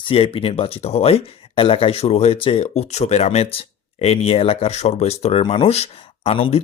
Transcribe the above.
CIP নির্বাচিত হওয়ায় এলাকায় শুরু হয়েছে উৎসবের আমেজ। এ নিয়ে এলাকার সর্বস্তরের মানুষ আনন্দিত।